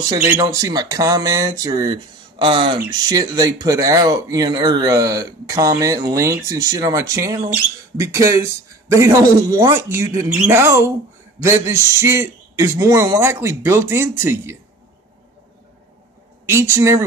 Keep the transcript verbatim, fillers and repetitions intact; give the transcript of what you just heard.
Say they don't see my comments or um, shit they put out, you know, or uh, comment links and shit on my channel, because they don't want you to know that this shit is more than likely built into you. Each and every